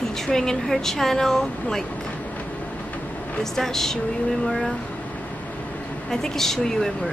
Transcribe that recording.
Featuring in her channel, like, is that Shu Uemura? I think it's Shu Uemura.